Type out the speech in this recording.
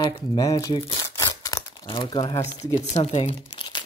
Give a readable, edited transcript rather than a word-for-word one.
Magic. We're gonna have to get something.